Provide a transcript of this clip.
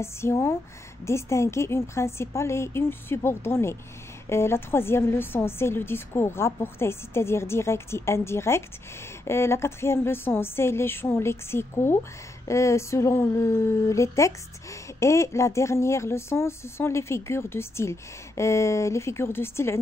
Distinguer une principale et une subordonnée. La troisième leçon, c'est le discours rapporté, c'est-à-dire direct et indirect. La quatrième leçon, c'est les champs lexicaux selon les textes. Et la dernière leçon, ce sont les figures de style. Les figures de style.